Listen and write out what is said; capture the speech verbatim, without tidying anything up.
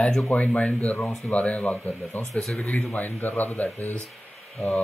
मैं जो coin mine कर रहा हूँ उसके बारे में बात कर लेता हूँ। स्पेसिफिकली जो माइन कर रहा था that is.